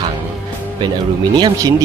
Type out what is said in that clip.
ถัง เป็นอลูมิเนียมชิ้น